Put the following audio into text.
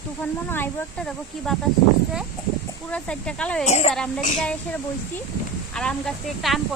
তুফান মনে আইবো একটা, দেখো কি বাতাস উঠছে, পুরো সাইডটা কালো হয়ে গেছে। আর আমরা এদিকে এসে বইছি, আর আম গাছ থেকে একটা আম।